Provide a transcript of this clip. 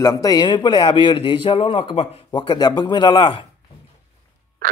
వీళ్ళంతా ఏమైపోలే 57 దేశాల్లో ఒక్క దెబ్బకి మీరు అలా.